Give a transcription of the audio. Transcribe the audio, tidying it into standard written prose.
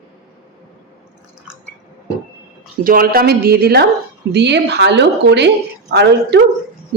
জলটা আমি দিয়ে দিলাম, দিয়ে ভালো করে আরও একটু।